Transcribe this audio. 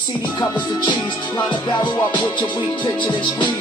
CD covers the trees. Line a barrel up with your weak picture and squeeze.